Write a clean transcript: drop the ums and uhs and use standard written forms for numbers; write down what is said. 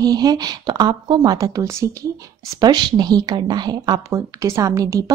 हैं तो आपको माता तुलसी की स्पर्श नहीं करना है, आपको के सामने दीपक।